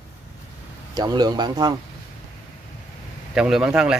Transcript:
Trọng lượng bản thân. Trọng lượng bản thân là.